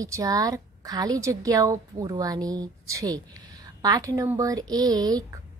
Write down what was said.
ચાર ખાલી જગ્યાઓ પૂરવાની છે. પાઠ નંબર 1.